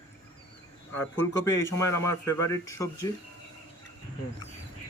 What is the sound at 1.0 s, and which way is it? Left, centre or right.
A man's voice, centre.